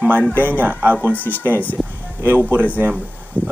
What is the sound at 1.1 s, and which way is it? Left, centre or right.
Speech, left.